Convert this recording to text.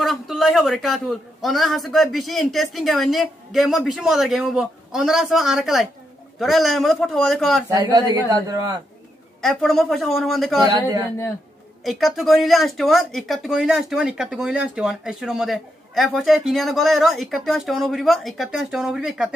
Warahmatullahi wabarakatuhu. Onora hañsé uggwá beci interesting game ainné, game beci mozar game óibo. Onora só añára kélai. Toré line modde foto howa dekór. Sairgwá dekí, Abdur Rahman. Ek foto modde foicá howan howan dekór? Diyan, diyan. Ekkáttu gonile añctho wan, ekkáttu gonile añctho wan, ekkáttu gonile añctho wan. Ei cúrur modde. E foicá e tin ane golai ero, ekkáttu añctho wan foribo, ekkáttu añctho wan foribo, ekkáttu.